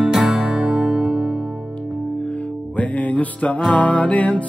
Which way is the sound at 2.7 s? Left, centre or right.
Left.